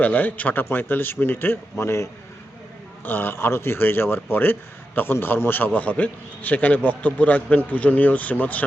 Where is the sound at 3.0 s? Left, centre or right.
Left.